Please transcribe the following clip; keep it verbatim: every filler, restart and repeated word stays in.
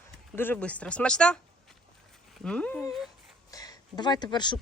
Дуже швидко. Смачна? М. Давай тепер шукати.